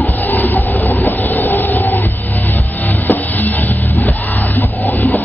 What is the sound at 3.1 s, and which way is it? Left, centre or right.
Music, left.